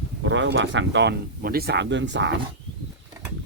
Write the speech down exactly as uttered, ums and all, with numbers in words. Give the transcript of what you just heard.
ร้อยกว่าบาทสั่งตอนวันที่สามเดือนสาม